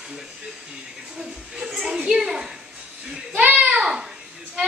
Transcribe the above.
I'm here now. Down!